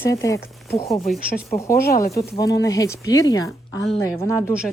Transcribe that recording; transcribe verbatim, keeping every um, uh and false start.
Це те як пуховик, щось похоже, але тут воно не геть пір'я, але вона дуже.